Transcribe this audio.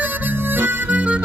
(no speech)